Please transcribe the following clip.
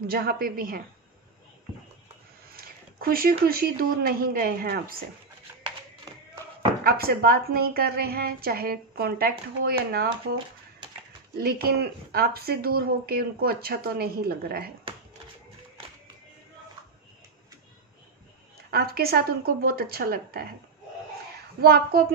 जहाँ पे भी हैं, खुशी खुशी दूर नहीं गए हैं आपसे, आपसे बात नहीं कर रहे हैं, चाहे कांटेक्ट हो या ना हो, लेकिन आपसे दूर होके उनको अच्छा तो नहीं लग रहा है। आपके साथ उनको बहुत अच्छा लगता है, वो आपको अपने।